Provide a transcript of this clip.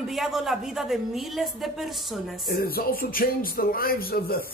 Cambiado la vida de miles de personas. It has also changed the lives of the